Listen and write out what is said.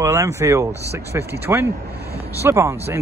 Royal Enfield 650 twin, slip-ons.